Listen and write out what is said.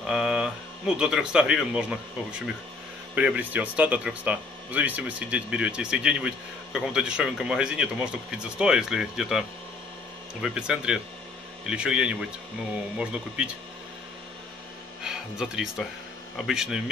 Ну, до 300 гривен можно, в общем, их приобрести. От 100 до 300. В зависимости, где берете. Если где-нибудь в каком-то дешевеньком магазине, то можно купить за 100, а если где-то в эпицентре или еще где-нибудь, ну, можно купить за 300. Обычные.